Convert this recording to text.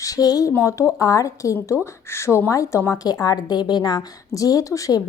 সেই মতো আর কিন্তু সময় তোমাকে আর দেবে না, যেহেতু সে।